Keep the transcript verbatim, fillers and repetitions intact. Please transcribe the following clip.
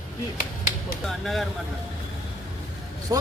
అన్నగారు మాట్లాడు.